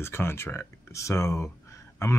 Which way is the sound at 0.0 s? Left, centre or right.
Left.